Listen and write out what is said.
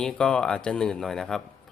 นี้ก็อาจจะหนืดหน่อยนะครับ